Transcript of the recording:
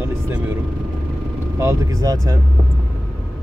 İstemiyorum. Kaldı ki zaten.